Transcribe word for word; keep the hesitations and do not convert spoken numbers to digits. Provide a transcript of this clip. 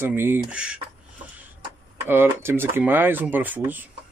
Amigos. Ora, temos aqui mais um parafuso.